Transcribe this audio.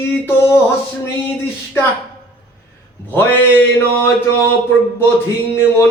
ভীতোऽস্মি দৃষ্টা ভয়েন চ প্রব্যথিং।